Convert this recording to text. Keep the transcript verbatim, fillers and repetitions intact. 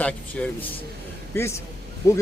Takipçilerimiz. Biz bugün